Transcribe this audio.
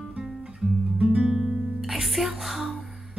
I feel home.